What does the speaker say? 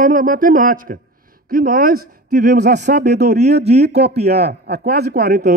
Matemática, que nós tivemos a sabedoria de copiar há quase 40